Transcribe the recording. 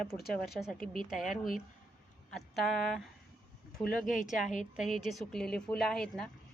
पुढच्या वर्षासाठी बी तयार होईल. आत्ता फुलं घ्यायचे आहेत, तर हे जे सुकलेले फुलं आहेत ना.